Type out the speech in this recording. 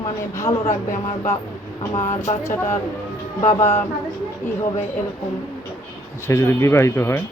মানে ভালো রাখবে, আমার বাচ্চাটার বাবা ই হবে এরকম। সে যদি বিবাহিত হয়?